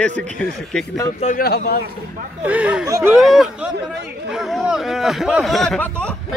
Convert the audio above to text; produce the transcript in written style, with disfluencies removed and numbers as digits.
Esse que deu? Eu tô gravando. Empatou, peraí. Empatou.